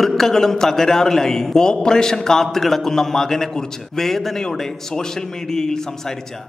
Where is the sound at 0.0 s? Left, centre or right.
Centre.